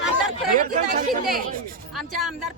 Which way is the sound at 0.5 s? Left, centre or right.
Right.